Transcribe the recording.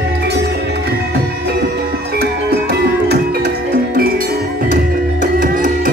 (no speech)